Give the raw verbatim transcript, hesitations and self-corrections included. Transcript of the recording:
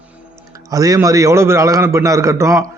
அதே மாதிரி எவ்வளோ பெரிய அழகான பெண்ணாக இருக்கட்டும்.